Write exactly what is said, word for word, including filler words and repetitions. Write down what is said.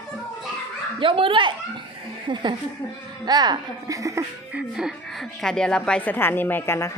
ยกมือด้วย เออ ค่ะเดี๋ยวเราไปสถานีใหม่กันนะคะ